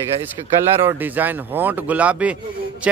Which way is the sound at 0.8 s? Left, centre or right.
Centre.